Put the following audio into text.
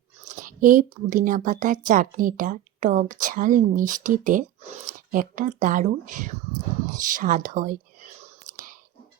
এই পুদিনা পাতার চাটনিটা টক ঝাল মিষ্টিতে একটা দারুণ স্বাদ হয়।